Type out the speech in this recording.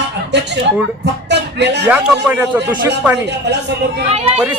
Food या कंपन्याचं दूषित पाणी.